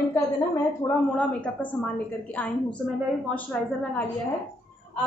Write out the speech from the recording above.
कर देना, मैं थोड़ा मोड़ा मेकअप का सामान लेकर के आई हूँ। सो मैंने अभी मॉइस्चराइज़र लगा लिया है।